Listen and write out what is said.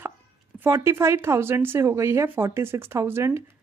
45,000 से हो गई है 46,000।